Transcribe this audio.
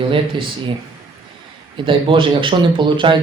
Ділитись і дай Боже, якщо не виходить.